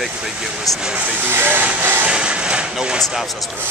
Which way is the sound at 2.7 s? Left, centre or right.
Centre.